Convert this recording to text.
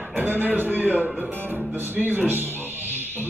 And then there's the sneezers.